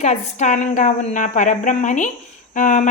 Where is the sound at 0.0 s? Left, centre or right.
Left.